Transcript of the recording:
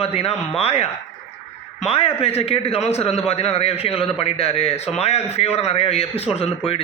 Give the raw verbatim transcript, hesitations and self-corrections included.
பார்த்தீங்கன்னா மாயா மாயா பேச்சை கேட்டு கமல் சார் வந்து பார்த்தீங்கன்னா நிறைய விஷயங்கள் வந்து பண்ணிட்டாரு. ஸோ மாயாவுக்கு ஃபேவராக நிறைய எபிசோட்ஸ் வந்து போயிடுச்சு.